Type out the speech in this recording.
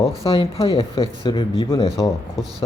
사인 파이 fx를 미분해서.